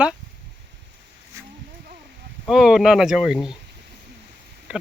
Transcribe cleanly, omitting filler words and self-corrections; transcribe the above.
हो, नानाच्या वहिनी.